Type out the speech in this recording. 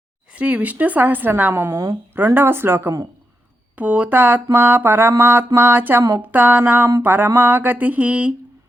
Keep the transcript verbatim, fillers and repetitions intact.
శ్రీ విష్ణు సహస్రనామము రెండవ శ్లోకము. భూతాత్మా పరమాత్మా చ ముక్తానాం పరమాగతి.